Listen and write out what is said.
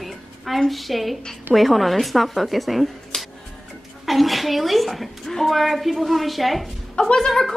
I'm Shay. Wait, hold on, it's not focusing. I'm Shaylee, or people call me Shay. I wasn't recording.